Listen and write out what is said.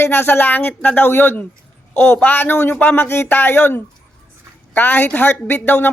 Nasa langit na daw yun. O, paano nyo pa makita yon? Kahit heartbeat daw ng